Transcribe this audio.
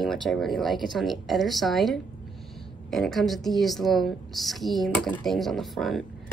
Which I really like. It's on the other side, and it comes with these little ski looking things on the front.